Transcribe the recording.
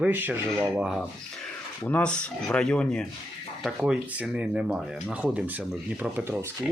Вища жива вага. У нас в районі такої ціни немає. Знаходимося ми в Дніпропетровській.